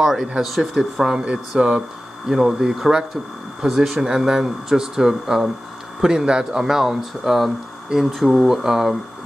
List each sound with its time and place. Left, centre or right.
0.0 s speech: centre